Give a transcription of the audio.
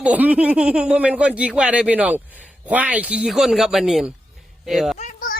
ผม บ่แม่นคนขี่ควายได้พี่น้อง ควายขี่คนครับอันนี้